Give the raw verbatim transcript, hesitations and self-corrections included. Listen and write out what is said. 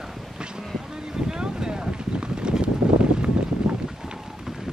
I'm not even down there.